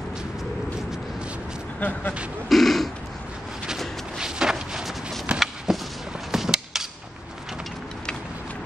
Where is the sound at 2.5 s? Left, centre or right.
Centre.